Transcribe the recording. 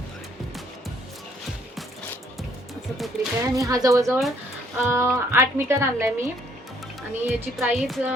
असं फॅब्रिक आहे आणि हा जवळजवळ 8 मीटर आणलाय मी आणि याची प्राईस.